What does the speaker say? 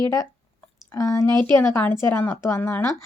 Nightie ഒന്ന് കാണിച്ചു തരാമെന്ന് ഓർത്ത് വന്നതാണ്.